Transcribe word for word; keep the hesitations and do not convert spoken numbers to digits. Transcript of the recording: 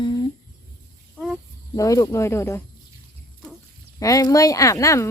ม โดยลูกโดยโดยโดย ไอ้เมื่อยอาบน้ำ